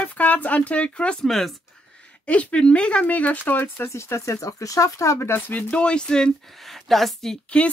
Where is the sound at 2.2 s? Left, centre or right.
Left.